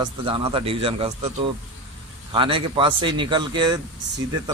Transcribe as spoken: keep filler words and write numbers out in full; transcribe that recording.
जाना था डिवीजन गश्त, तो थाने के पास से ही निकल के सीधे।